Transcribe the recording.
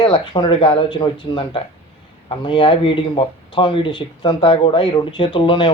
లక్ష్మణుడికి ఆలోచన వచ్చిందంట, అన్నయ్య వీడికి మొత్తం వీడి శక్తి అంతా కూడా ఈ రెండు చేతుల్లోనే.